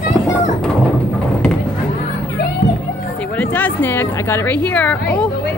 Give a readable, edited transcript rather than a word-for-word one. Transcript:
See what it does, Nick. I got it right here. Oh.